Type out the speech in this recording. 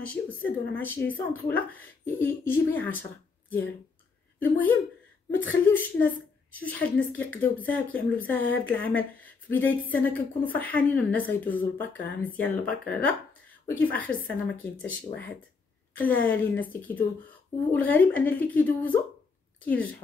شي أستاذ ولا مع شي centre ولا يجيب غير 10 ديالو. المهم ما تخليوش الناس، شوف شحال الناس كيقضيو بزاف، كيعملوا بزاف د العمل في بداية السنة، كنكونوا فرحانين والناس غيدوزوا الباك مزيان الباك هذا، ولكن في آخر السنة ما كاين حتى شي واحد، قلالين الناس اللي كيدوزوا. والغريب ان اللي كيدوزوا كينجحوا.